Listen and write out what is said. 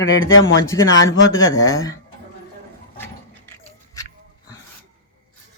ఇక్కడ పెడితే మంచిగా నానిపోద్ది కదా.